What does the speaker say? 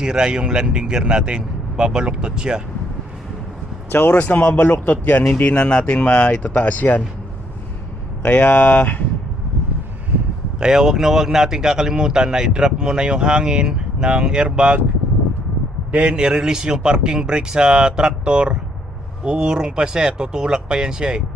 Sira yung landing gear natin, babaluktot siya. Sa oras na mabaluktot yan, hindi na natin maitataas yan. Kaya wag na wag natin kakalimutan na i-drop muna yung hangin ng airbag, then i-release yung parking brake sa tractor. Uurong pa siya, tutulak pa yan siya eh.